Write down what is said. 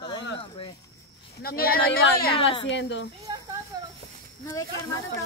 No, ya lo iba haciendo. No ve que Armando.